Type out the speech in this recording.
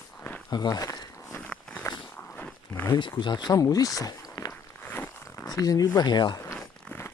Aga siis, kui saab sammu sisse, siis on jube hea.